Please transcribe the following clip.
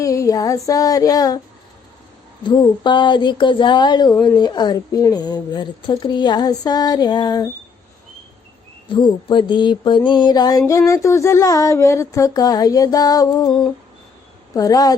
या साऱ्या. धूपाधिक जाळून अर्पिणे व्यर्थ क्रिया साऱ्या. धूप दीप निरांजन तुझला व्यर्थ काय दाऊ. परा.